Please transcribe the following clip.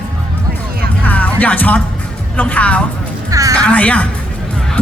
อย่าช็อต รองเท้า กับอะไรอ่ะ